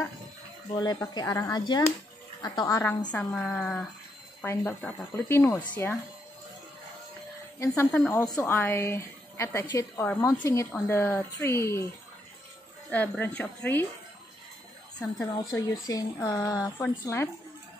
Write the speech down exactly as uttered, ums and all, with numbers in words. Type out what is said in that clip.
Boleh pakai arang aja atau arang sama pine bark, apa, kulit pinus ya. And sometimes also I attach it or mounting it on the tree, uh, branch of tree. Sometimes also using a fern slab.